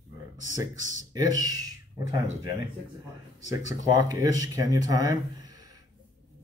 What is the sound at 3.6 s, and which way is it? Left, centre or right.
Speech, centre.